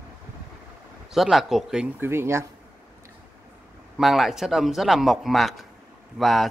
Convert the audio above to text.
Rất là cổ kính quý vị nhé. Mang lại chất âm rất là mộc mạc và.